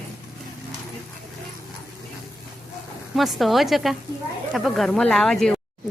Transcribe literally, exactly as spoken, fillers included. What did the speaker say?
મસ્ત હો ચકા, આપણે ઘરમાં લાવવા જેવું.